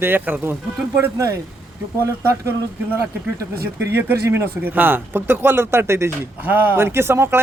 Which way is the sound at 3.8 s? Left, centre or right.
Right.